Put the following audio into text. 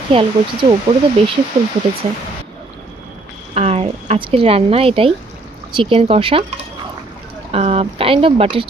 খেয়াল করছি যে ওপরে তো বেশি ফুল ফুটেছে। আর আজকের রান্না এটাই, চিকেন কষা, kind of butter.